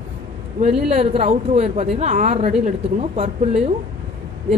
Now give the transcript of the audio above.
வெளியில் இருக்கிற அவுட்ரு ஒயர் பார்த்தீங்கன்னா 6 அடியில் எடுத்துக்கணும். பர்பிள்லையும்.